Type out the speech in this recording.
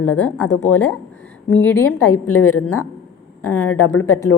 ഉള്ളത്. അതുപോലെ മീഡിയം ടൈപ്പിൽ വരുന്ന ഡബിൾ പെറ്റൽ.